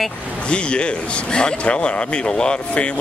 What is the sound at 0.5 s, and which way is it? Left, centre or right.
A man's voice, left.